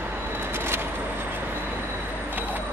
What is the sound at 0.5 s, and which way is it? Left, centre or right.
Vehicle, right.